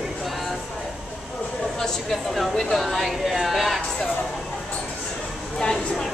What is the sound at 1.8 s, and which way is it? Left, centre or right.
Speech, centre.